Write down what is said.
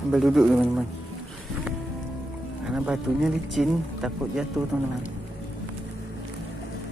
Sambil duduk teman-teman. Karena batunya licin, takut jatuh teman-teman.